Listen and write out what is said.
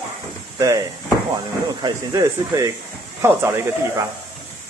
对，哇，你们那么开心，这也是可以泡澡的一个地方。